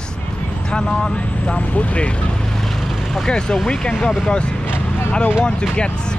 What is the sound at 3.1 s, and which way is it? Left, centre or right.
Speech, centre.